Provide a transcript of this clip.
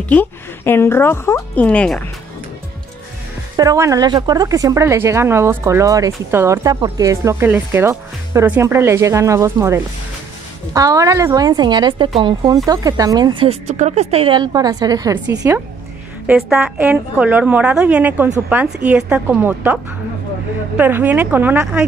Aquí en rojo y negra. Pero bueno, les recuerdo que siempre les llegan nuevos colores y todo ahorita porque es lo que les quedó, pero siempre les llegan nuevos modelos. Ahora les voy a enseñar este conjunto que también creo que está ideal para hacer ejercicio. Está en color morado y viene con su pants y está como top, pero viene con una... Ay,